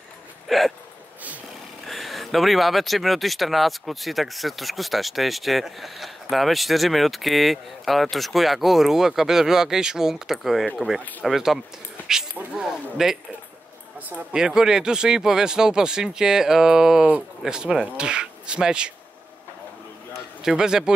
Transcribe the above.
Dobrý, máme 3 minuty 14, kluci, tak se trošku snažte ještě. Dáme 4 minutky, ale trošku nějakou hru, jako aby to byl nějaký švunk takový, jakoby, aby to tam... Dej... Jirko, dej tu svoji pověstnou, prosím tě, jak se to jmenuje? Smeč. Ty vůbec.